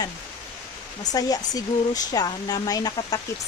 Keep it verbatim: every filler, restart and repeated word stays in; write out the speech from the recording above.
Masaya siguro siya na may nakatakip.